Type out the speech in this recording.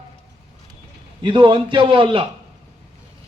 ಇದು ಅಂತ್ಯವೂ ಅಲ್ಲ.